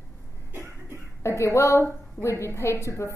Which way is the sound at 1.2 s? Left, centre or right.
Left.